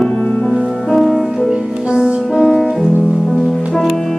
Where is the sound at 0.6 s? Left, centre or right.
Centre.